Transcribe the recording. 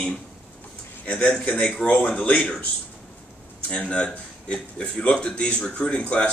And then can they grow into leaders? And if you looked at these recruiting classes,